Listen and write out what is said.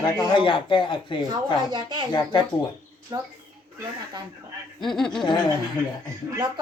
แล้วก็ให้ยาแก้อักเสบ เขา กับ เอายาแก้ ยาแก้ปวด ลดอาการปวด อืมอืมอืม เออเนี่ย แล้วก็